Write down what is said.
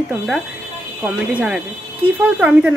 তোমরা কমেন্টে জানাবে। কী ফল তো আমি তো।